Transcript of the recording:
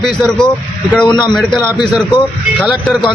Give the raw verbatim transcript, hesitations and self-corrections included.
ఆఫీసర్కు, ఇక్కడ ఉన్న మెడికల్ ఆఫీసర్కు, కలెక్టర్కు.